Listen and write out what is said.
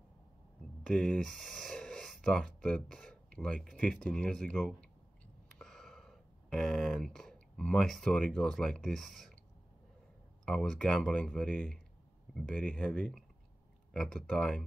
This started like 15 years ago, and my story goes like this. I was gambling very, very heavy at the time.